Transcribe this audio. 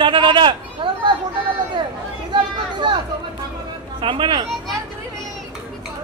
दादा दादा। फोटो कर लेते हैं। सांभा ना।